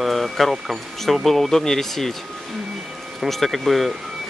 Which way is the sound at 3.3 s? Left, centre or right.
Centre.